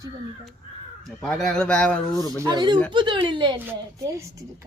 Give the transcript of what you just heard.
பார்க்குறாங்களே வேற ஊர். இது உப்பு தூள் இல்லை, இல்லை டேஸ்ட் இருக்கா?